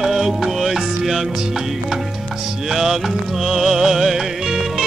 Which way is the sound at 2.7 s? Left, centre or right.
Centre.